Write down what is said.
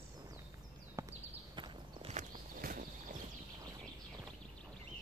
(no speech)